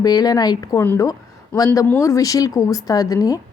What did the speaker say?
ಬೇಳೆನ ಇಟ್ಕೊಂಡು ಒಂದು 3 ವಿಶಿಲ್ ಕೂಗಿಸ್ತಾ ಇದ್ದೀನಿ.